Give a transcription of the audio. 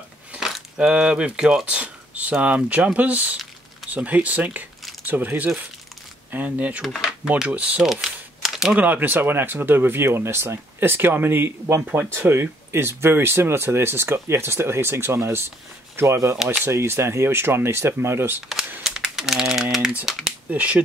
We've got some jumpers, some heatsink, self-adhesive, and the actual module itself. I'm not going to open this up right now because I'm going to do a review on this thing. SKI Mini 1.2 is very similar to this. It's got, you have to stick the heatsinks on those driver ICs down here, which run these stepper motors, and there should